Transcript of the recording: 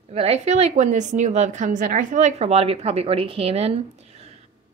But I feel like when this new love comes in, or I feel like for a lot of you it probably already came in.